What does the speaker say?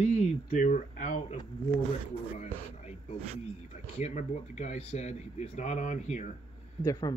They were out of Warwick, Rhode Island, I believe. I can't remember what the guy said. It's not on here. They're from